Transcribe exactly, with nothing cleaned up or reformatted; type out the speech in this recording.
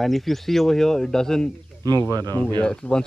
And if you see over here, it doesn't Move around. Move. Yeah. If once.